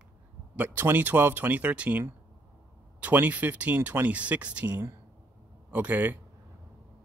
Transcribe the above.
Like 2012, 2013, 2015, 2016, okay?